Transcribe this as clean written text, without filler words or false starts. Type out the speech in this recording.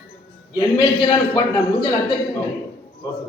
MLC ನಾನು ಕೊಟ್ಟು, ನಾನು ಮುಂಜಾನೆ ಅಧ್ಯಕ್ಷ. ಹೌದು.